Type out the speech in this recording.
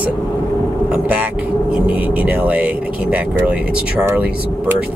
I'm back in LA. I came back early. It's Charlie's birthday.